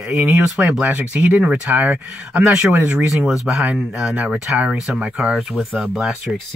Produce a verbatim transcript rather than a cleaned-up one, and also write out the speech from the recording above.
And he was playing Blaster X C. He didn't retire. I'm not sure what his reasoning was behind uh, not retiring some of my cards with uh, Blaster X C.